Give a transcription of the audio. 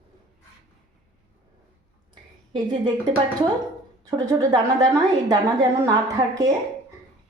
এই যে দেখতে পাচ্ছ ছোট ছোট দানা দানা, এই দানা যেন না থাকে।